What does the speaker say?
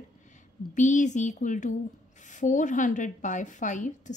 B is equal to 400 by 5.